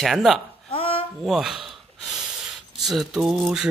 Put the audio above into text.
钱的。啊。哇，这都是。